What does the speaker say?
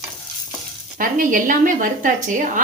பாருங்க, எல்லாமே வறுத்தாச்சு.